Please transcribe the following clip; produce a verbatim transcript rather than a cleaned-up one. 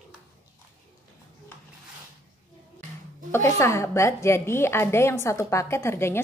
Oke sahabat, jadi ada yang satu paket harganya